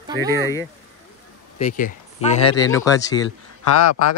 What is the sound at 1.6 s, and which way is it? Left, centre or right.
Speech, left.